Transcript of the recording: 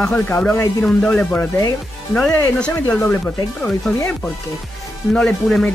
El cabrón ahí tiene un doble protect. No se metió el doble protect, pero lo hizo bien porque no le pude meter.